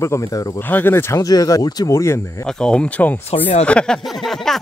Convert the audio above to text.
겁니다, 여러분. 아, 근데 장주애가 올지 모르겠네. 아까 엄청 설레하다.